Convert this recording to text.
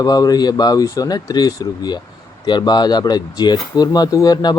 ભાવ રહીએ 2230 રૂપિયા. ત્યારબાદ આપણે જેતપુરમાં તુવેરના.